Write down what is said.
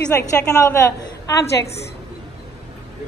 She's like checking all the objects.